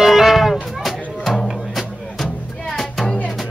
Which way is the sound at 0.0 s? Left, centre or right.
Centre.